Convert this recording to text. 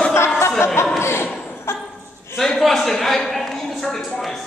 Fox say? Same question. You just heard it twice.